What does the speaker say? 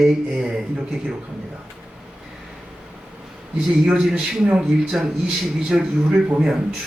이렇게 기록합니다. 이제 이어지는 신명기 1장 22절 이후를 보면.